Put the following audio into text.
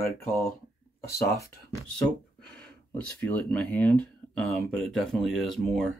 I'd call a soft soap. Let's feel it in my hand, but it definitely is more.